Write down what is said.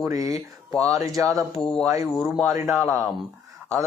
கூறி பாரிஜாத பூவாய் உருமாறினாளாம்.